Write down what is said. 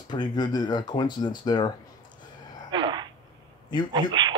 Pretty good coincidence there. Yeah. You.